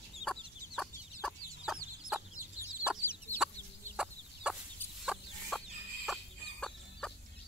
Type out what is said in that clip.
(no speech)